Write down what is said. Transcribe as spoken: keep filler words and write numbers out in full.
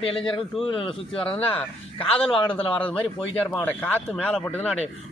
இளைஞர்கள் டூ வீலரில் சுற்றி வர்றதுன்னா காதல் வாகனத்தில் வர்றது மாதிரி போயிட்டே இருப்பான். அப்படியே காற்று மேலே பட்டுதுன்னா அப்படியே.